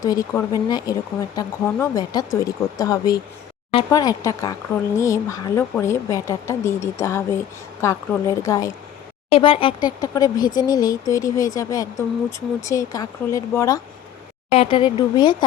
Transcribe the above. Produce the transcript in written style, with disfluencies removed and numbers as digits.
তৈরি করবেন না, এরকম একটা ঘন ব্যাটার তৈরি করতে হবে। তারপর একটা কাঁকরোল নিয়ে ভালো করে ব্যাটারটা দিয়ে দিতে হবে কাঁকরোলের গায়ে। এবার একটা একটা করে ভেজে নিলেই তৈরি হয়ে যাবে একদম মুচমুচে কাঁকরোলের বড়া। ব্যাটারে ডুবিয়ে।